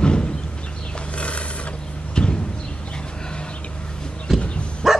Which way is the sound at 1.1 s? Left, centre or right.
Left.